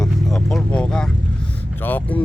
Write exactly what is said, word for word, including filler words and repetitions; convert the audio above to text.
어, 볼보가 조금.